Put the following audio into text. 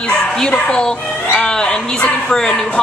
He's beautiful, and he's looking for a new home.